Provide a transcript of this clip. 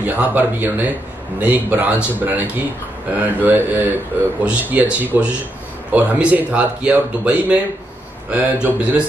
यहाँ पर भी इन्होंने नई ब्रांच बनाने की जो है कोशिश की, अच्छी कोशिश, और हम ही से इत्तेहाद किया। और दुबई में जो बिज़नेस।